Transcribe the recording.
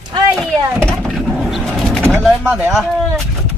哎呀，来来，慢点啊。